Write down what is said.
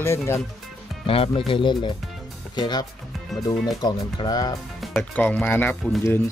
เล่นกัน นะครับไม่เคยเล่นเลยโอเคครับมาดูในกล่องกันครับเปิดกล่องมานะครับหุ่นยืน